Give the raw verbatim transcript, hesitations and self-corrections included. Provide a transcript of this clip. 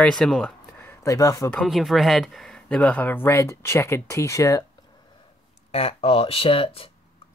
Very similar. They both have a pumpkin for a head. They both have a red checkered t-shirt uh, or shirt.